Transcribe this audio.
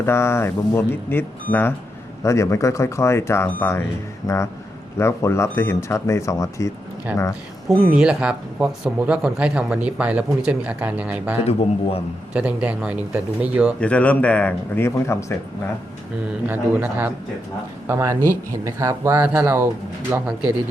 ได้บวมๆนิดๆนะ แล้วเดี๋ยวมันก็ค่อยๆ จางไปนะ แล้วผลลัพธ์จะเห็นชัดใน 2 อาทิตย์ ครับ นะ พรุ่งนี้แหละครับเพราะสมมุติว่าคนไข้ทำวันนี้ไปแล้วพรุ่งนี้จะมีอาการยังไงบ้าง จะดูบวม จะแดงๆหน่อยหนึ่งแต่ดูไม่เยอะ ๆเดี๋ยวจะเริ่มแดง อันนี้เพิ่งทำเสร็จนะ ดูนะครับ 37ละ ประมาณนี้เห็นไหมครับว่าถ้าเราลองสังเกต